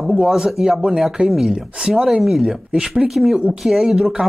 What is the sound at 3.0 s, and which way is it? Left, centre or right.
Speech, centre.